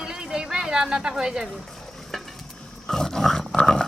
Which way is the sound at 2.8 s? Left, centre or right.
Centre.